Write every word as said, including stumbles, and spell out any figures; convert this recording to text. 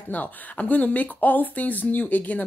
Now. I'm going to make all things new again.